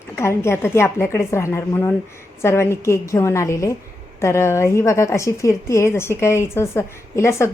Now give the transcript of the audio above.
कारण की आता ती आपल्याकडेच राहणार म्हणून सर्वांनी केक घेऊन आलेले. तर ही बघा अशी फिरती आहे जशी काय हिला.